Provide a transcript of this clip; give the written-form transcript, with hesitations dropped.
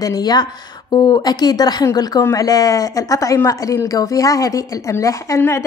المعدنية، وأكيد راح نقول لكم على الأطعمة اللي نلقاو فيها هذه الأملاح المعدنية.